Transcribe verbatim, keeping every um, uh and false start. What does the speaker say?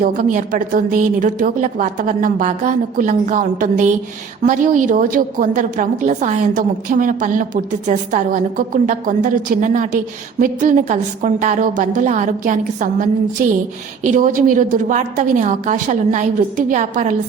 యోగం ఏర్పడుతుంది. నిరుద్యోగులకు వాతావరణం బాగా అనుకూలంగా ఉంటుంది. మరియు ఈ రోజు కొందరు ప్రముఖుల సహాయంతో ముఖ్యమైన పనులను పూర్తి చేస్తారు. అనుకోకుండా కొందరు చిన్ననాటి మిత్రులను కలుసుకుంటారు. బంధువుల ఆరోగ్యానికి సంబంధించి ఈ రోజు మీరు దుర్వార్త వినే అవకాశాలు ఉన్నాయి. వృత్తి వ్యాపారాలు.